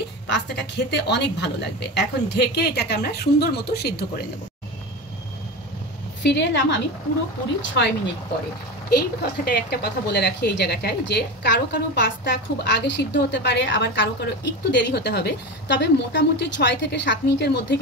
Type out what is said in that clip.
পাস্তাটা খেতে অনেক ভালো লাগবে। এখন ঢেকে এটাকে আমরা সুন্দর মতো সিদ্ধ করে নেব। ফিরে এলাম আমি পুরোপুরি 6 মিনিট পরে। এই কথাটা একটা কথা বলে রাখি এই জায়গাটায় যে কারো কারো পাস্তা খুব আগে সিদ্ধ হতে পারে, আবার কারো কারো একটু দেরি হতে হবে। তবে মোটামুটি 6 থেকে 7 মিনিটের মধ্যে।